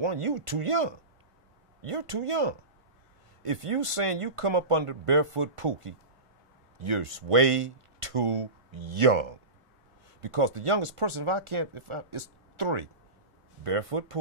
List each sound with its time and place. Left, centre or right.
0.0 s speech: right